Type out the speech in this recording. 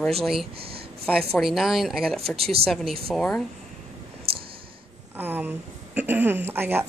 Originally $5.49. I got it for $2.74. I got